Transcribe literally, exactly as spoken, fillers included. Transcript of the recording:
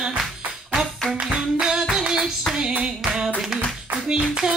Off from yonder village swing, now beneath the green.